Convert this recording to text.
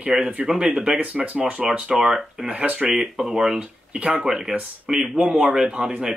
Here, if you're going to be the biggest mixed martial arts star in the history of the world, you can't go out like this. We need one more red panties night.